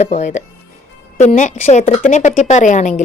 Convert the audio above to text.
പോയത്. പിന്നെ ക്ഷേത്രത്തിനെ പറ്റി പറയുകയാണെങ്കിൽ